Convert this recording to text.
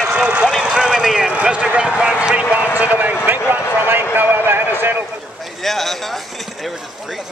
Will pull him through in the end. Mr. Gruff won 3 parts of a length. Big run from Ain't No Other had to settle. Yeah. They were just freezing.